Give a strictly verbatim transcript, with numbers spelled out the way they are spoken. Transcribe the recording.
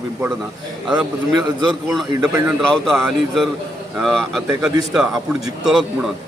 Important आहा. आतां तुमी जर कोण इंडिपेंडंट रावता आनी जर तेका दिसता आपूण जिखतलोच म्हणून.